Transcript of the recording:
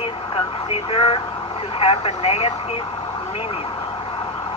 Is considered to have a negative meaning.